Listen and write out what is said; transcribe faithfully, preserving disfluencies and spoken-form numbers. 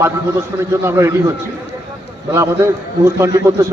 বাজি প্রদর্শনীর জন্য আমরা রেডি হচ্ছি। তাহলে আমাদের অনুষ্ঠানটি করতে।